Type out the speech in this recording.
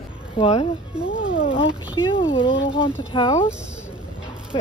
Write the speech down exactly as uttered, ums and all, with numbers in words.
What? No. Oh, cute. A little haunted house. Wait,